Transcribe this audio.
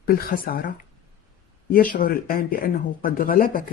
بالخسارة، يشعر الآن بأنه قد غلبك.